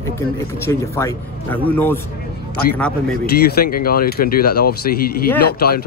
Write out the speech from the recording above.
It can change a fight. Now, who knows? That can happen maybe. Do you think Ngannou can do that though? Obviously, he knocked down